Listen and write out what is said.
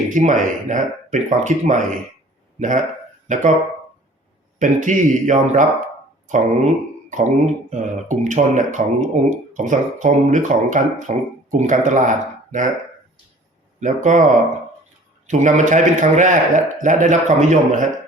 ที่ใหม่นะฮะเป็นความคิดใหม่ นะฮะแล้วก็ เป็นที่ยอมรับของกลุ่มชนนะขององค์ของสังคมหรือของกลุ่มการตลาดนะฮะ แล้วก็ ถูกนำมาใช้เป็นครั้งแรกและได้รับความนิยมนะฮะ